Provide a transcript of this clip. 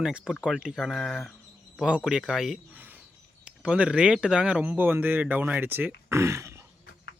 Export குவாலிட்டிக்கான போகக்கூடிய காய். இப்போ வந்து ரேட்டு தாங்க ரொம்ப வந்து டவுன் ஆகிடுச்சு.